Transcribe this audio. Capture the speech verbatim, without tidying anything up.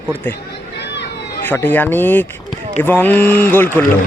করতে শটে ইয়ানিক এবং গোল করলো।